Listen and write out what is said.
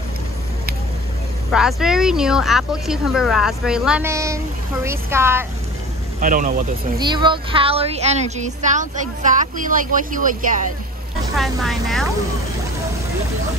Raspberry Renewal, apple cucumber, raspberry lemon. Maurice got I don't know what this is. 0 calorie energy. Sounds exactly like what he would get. I'm gonna try mine now.